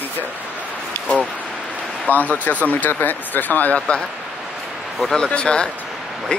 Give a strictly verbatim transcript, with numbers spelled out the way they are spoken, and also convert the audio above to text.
ठीक है, और पाँच सौ छः सौ मीटर पे स्टेशन आ जाता है। होटल अच्छा है, वही।